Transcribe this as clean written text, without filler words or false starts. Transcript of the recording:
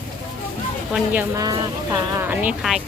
คนเยอะมากค่ะ อันนี้ขาย